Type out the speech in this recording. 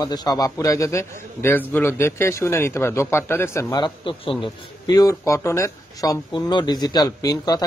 আমাদের সব আপুরাই যাতে ড্রেসগুলো দেখে শুনে নিতে পারে। দোপাট্টা দেখছেন মারাত্মক সুন্দর, পিওর কটনের সম্পূর্ণ ডিজিটাল প্রিন্ট করা।